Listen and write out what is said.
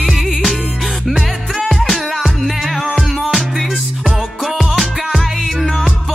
Με τρέλανε ο Μόρτης, ο κοκαϊνοπόλης.